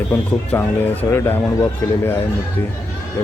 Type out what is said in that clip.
हे पण खूप चांगले आहे. सगळे डायमंड वर्क केलेले आहे मूर्ती. हे.